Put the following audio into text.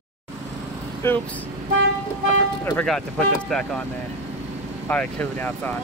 Oops. I forgot to put this back on there. All right, cool, now it's on.